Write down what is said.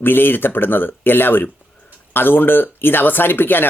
വിലയിരുത്തപ്പെടുന്നത് എല്ലാവരും. അതുകൊണ്ട് ഇത് അവസാനിപ്പിക്കാനാ.